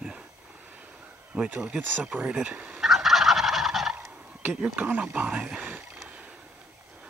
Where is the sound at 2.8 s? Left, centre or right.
Centre.